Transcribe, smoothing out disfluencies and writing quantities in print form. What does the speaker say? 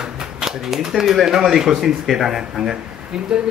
சரி, இன்டர்வியூவில் என்ன மாதிரி கொஸ்டின்ஸ் கேட்டாங்க அங்கே? இன்டர்வியூ.